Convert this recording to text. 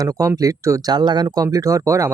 Complete. তো জাল লাগানো কমপ্লিট হওয়ার পর।